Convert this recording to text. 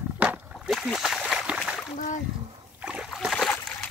Big fish.